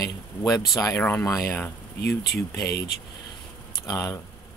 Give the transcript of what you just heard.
Website or on my YouTube page.